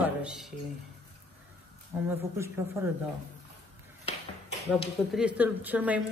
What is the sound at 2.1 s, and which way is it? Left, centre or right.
Speech, centre.